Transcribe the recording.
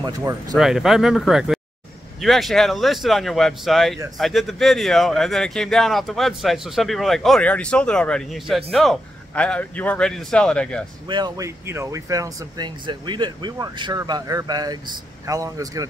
Much work. So. Right. If I remember correctly, you actually had it listed on your website. Yes. I did the video, and then it came down off the website. So some people were like, oh, they already sold it already. And you said, no, you weren't ready to sell it, I guess. Well, we found some things that we weren't sure about airbags, how long it was going to